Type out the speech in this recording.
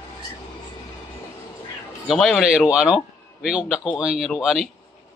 Gamay man na iruan, no? Wigog dako ang iruan eh.